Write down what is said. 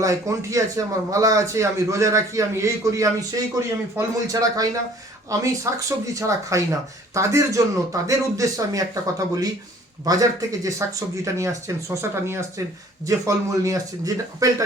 গলায় কণ্ঠি আছে, আমার মালা আছে, আমি রোজা রাখি, আমি এই করি, আমি সেই করি, আমি ফলমূল ছাড়া খাই না, আমি শাকসবজি ছাড়া খাই না। তাদের জন্য, তাদের উদ্দেশ্যে আমি একটা কথা বলি, বাজার থেকে যে শাকসবজিটা নিয়ে আসছেন, শসাটা নিয়ে আসছেন, যে ফলমূল নিয়ে আসছেন, যে আপেলটা।